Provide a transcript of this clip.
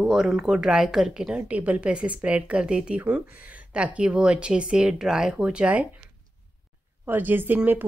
और उनको ड्राई करके ना टेबल पे ऐसे स्प्रेड कर देती हूँ ताकि वो अच्छे से ड्राई हो जाए। और जिस दिन मैं